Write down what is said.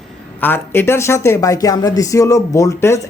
আর এটার সাথে বাইকে আমরা দিছি হলো ভোল্টেজ।